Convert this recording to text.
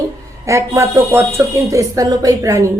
একমাত্র কচ্ছপ কিন্তু স্তন্যপায়ী প্রাণী।